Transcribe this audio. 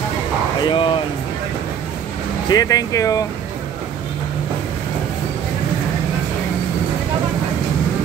Ayun. Sige, thank you.